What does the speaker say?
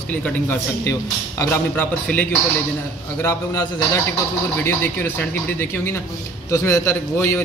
के लिए कटिंग कर सकते हो। अगर आपने प्रॉपर फिले के ऊपर ले जाना है, अगर आप लोगों ने आज से ज़्यादा टिकटॉक के ऊपर वीडियो देखी और रेस्टोरेंट की वीडियो देखी होगी ना, तो उसमें ज़्यादातर वो ये।